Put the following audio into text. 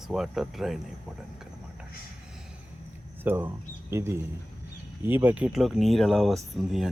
Water drain అయిపోవడానికి అనమాట. So ఇది ఈ బకెట్లోకి నీరు ఎలా వస్తుంది?